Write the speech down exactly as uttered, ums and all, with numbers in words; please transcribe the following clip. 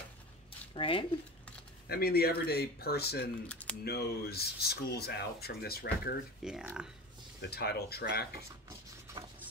Right? I mean, the everyday person knows School's Out from this record. Yeah. The title track.